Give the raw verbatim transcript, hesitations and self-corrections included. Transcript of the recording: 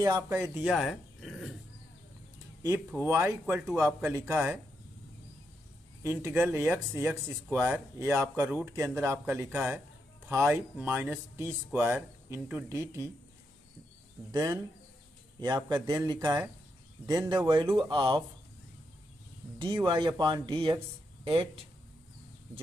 ये आपका ये दिया है, if y equal to आपका लिखा है integral x x square, ये आपका रूट के अंदर आपका लिखा है five minus t square into d t, then ये आपका then लिखा है, then the value of d y upon d x at।